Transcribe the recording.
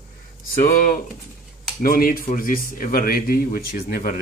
So no need for this Eveready, which is never